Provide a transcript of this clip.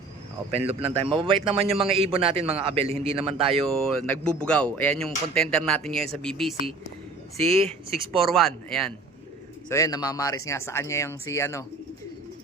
Open loop lang tayo. Mababait naman yung mga ibon natin, mga abel. Hindi naman tayo nagbubugaw. Ayan yung contender natin ngayon sa BBC. Si 641. Ayan. So ayan, namamaris nga sa kanya yung si ano.